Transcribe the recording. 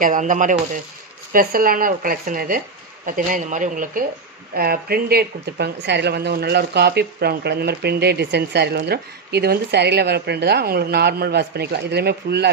அந்த மாதிரி ஒரு ஸ்பெஷலான ஒரு கலெக்ஷன் இது. பார்த்தீங்கன்னா இந்த மாதிரி உங்களுக்கு பிரிண்டேட் கொடுத்துருப்பாங்க. சாரியில் வந்து ஒரு நல்ல ஒரு copy brown colour இந்த மாதிரி பிரிண்டேட் டிசைன் சாரியில் வந்துடும். இது வந்து சாரியில் வர பிரிண்ட் தான். உங்களுக்கு நார்மல் வாஷ் பண்ணிக்கலாம். இதுலேயுமே ஃபுல்லாக.